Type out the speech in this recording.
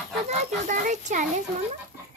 ¿Puedo ayudar a echarles, mamá?